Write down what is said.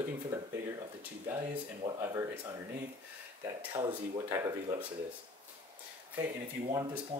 Looking for the bigger of the two values and whatever it's underneath, that tells you what type of ellipse it is. Okay, and if you want at this point,